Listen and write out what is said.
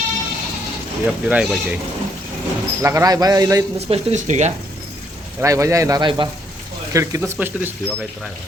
ही आपली रायबाची आहे. लागा रायबा यायला इथनं स्पष्ट दिसतोय का? रायबा यायला, रायबा खिडकीतनं स्पष्ट दिसतोय बघा इथं रायबा.